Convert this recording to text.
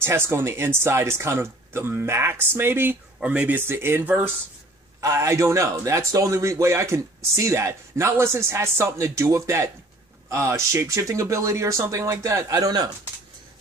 Tesco on the inside is kind of the max, maybe? Or maybe it's the inverse. I don't know. That's the only way I can see that. Not unless this has something to do with that shape-shifting ability or something like that. I don't know.